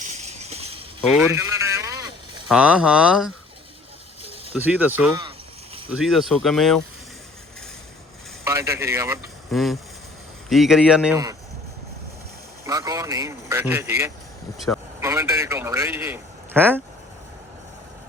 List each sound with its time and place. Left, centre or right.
0.0 s a sound: centre
1.1 s speech: centre
4.5 s speech: centre
8.4 s speech: centre
12.6 s a man's voice: centre